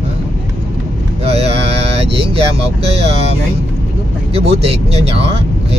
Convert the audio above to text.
Rồi diễn ra một cái buổi tiệc nho nhỏ.